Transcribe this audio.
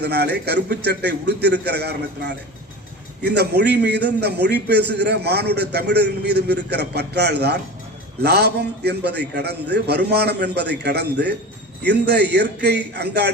இதனாலே கருப்பு சட்டை உடுத்திருக்கிற காரணத்தினாலே இந்த மொழி மீதும் இந்த மொழி பேசுகிற மானுட தமிழர்கள் மீதும் இருக்கிற பற்றால் தான் லாபம் என்பதை கடந்து, வருமானம் என்பதை கடந்து இந்த இயற்கை அங்காடி.